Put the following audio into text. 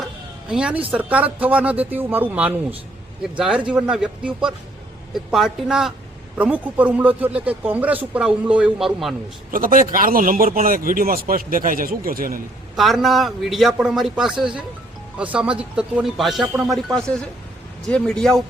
અહીંયાની સરકાર જ થવા ન દેતી એવું મારું માનવું છે. એક જાહેર જીવનના વ્યક્તિ ઉપર, એક પાર્ટીના પ્રમુખ ઉપર હુમલો થયો એટલે કે કોંગ્રેસ ઉપર આ હુમલો એવું મારું માનવું છે. પ્રતાપભાઈ, કારનો નંબર પણ એક વિડીયોમાં સ્પષ્ટ દેખાય છે, શું કહો છો એને લઈ? કારના વીડિયા પણ અમારી પાસે છે, અસામાજિક તત્વોની ભાષા પણ અમારી પાસે છે. જે મીડિયા.